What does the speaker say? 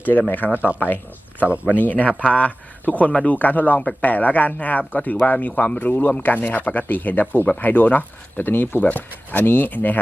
เจอกันใหม่ครั้งต่อไปสำหรับวันนี้นะครับ พาทุกคนมาดูการทดลองแปลกๆแล้วกันนะครับ ก็ถือว่ามีความรู้ร่วมกันนะครับ ปกติเห็นแต่ปลูกแบบไฮโดรเนาะแต่ตอนนี้ปลูกแบบอันนี้นะครับ